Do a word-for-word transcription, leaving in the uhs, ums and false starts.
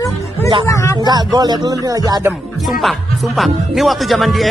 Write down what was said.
Enggak, enggak, gue liat lu ini lagi adem. Sumpah, sumpah. Ini waktu zaman di